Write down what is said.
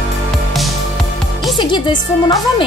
Em seguida, esfumo novamente.